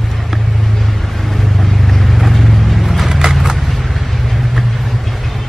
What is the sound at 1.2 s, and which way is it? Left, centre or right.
Vehicle, centre.